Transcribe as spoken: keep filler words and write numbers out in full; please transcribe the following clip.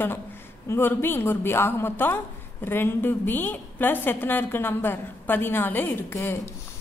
இங்கே ஒரு பி, இங்கே ஒரு பி, ஆக மொத்தம் ரெண்டு பி ப்ளஸ் எத்தனை இருக்குது நம்பர்? பதினாலு இருக்குது.